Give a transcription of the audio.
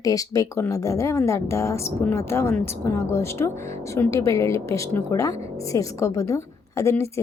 Taste ಬೇಕು ಅನ್ನೋದಾದರೆ ಒಂದು ಅರ್ಧ ಸ್ಪೂನ್ ಅಥವಾ ಒಂದು ಸ್ಪೂನ್ ಆಗುವಷ್ಟು ಶುಂಠಿ ಬೆಳ್ಳುಳ್ಳಿ ಪೇಸ್ಟ್ನು ಕೂಡ ಸೇರಿಸ್ಕೋಬೋದು. ಅದನ್ನು.